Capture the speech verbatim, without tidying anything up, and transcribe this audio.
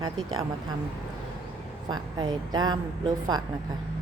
ที่จะเอามาทำ ฝักไอ้ด้ามเลือฝักนะคะ